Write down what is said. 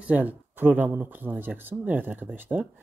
Excel programını kullanacaksın. Evet arkadaşlar.